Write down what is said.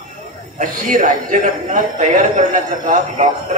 अशी राज्यघटना तयार करण्याचं काम डॉक्टर.